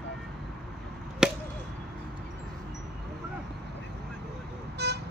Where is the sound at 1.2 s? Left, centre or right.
Centre.